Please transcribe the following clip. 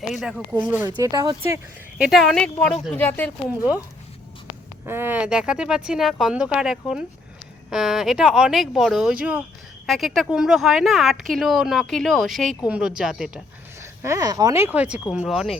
এই দেখো কুমড়ো হয়েছে। এটা হচ্ছে, এটা অনেক বড় জাতের কুমড়ো। হ্যাঁ, দেখাতে পাচ্ছি না, অন্ধকার এখন। এটা অনেক বড়, ওই যে এক একটা কুমড়ো হয় না 8 কিলো 9 কিলো, সেই কুমড়োর জাত এটা। হ্যাঁ, অনেক হয়েছে কুমড়ো, অনেক।